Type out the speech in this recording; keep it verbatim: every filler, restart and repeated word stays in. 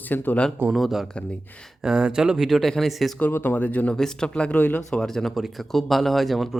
তোলার কোনো দরকার নেই। চলো, ভিডিওটা এখানেই শেষ করবো। তোমাদের জন্য best of luck রইলো, সবার যেন পরীক্ষা খুব ভালো হয়, যেমন।